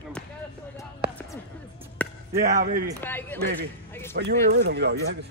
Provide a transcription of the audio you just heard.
Yeah, maybe. But you were in a rhythm though. You had this.